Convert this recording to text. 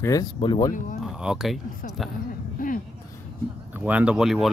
¿Qué es? ¿Voleibol? Ah, ok. Está jugando voleibol.